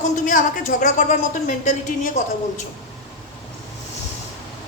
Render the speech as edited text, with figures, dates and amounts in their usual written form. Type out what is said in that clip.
তুমি আমাকে ঝগড়া করবার মতন মেন্টালিটি নিয়ে কথা বলছো।